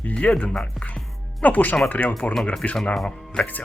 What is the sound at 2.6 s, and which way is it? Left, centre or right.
Speech, left.